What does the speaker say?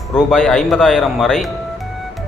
ரூபாய் 50,000 வரை.